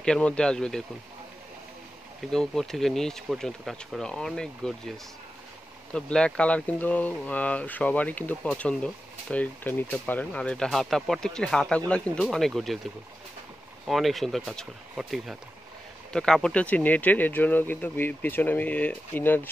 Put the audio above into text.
এর মধ্যে আসবে দেখুন, একদম উপর থেকে নিচ পর্যন্ত কাজ করা, অনেক গর্জিয়াস। তো ব্ল্যাক কালার কিন্তু সবারই কিন্তু পছন্দ, তো এটা নিতে পারেন। আর এটা হাতা, প্রত্যেকটির হাতাগুলো কিন্তু অনেক গর্জিয়াস, দেখুন অনেক সুন্দর কাজ করা প্রত্যেকটি হাতা। তো কাপড়টা হচ্ছে নেটের, এর জন্য কিন্তু পিছনে আমি ইনার।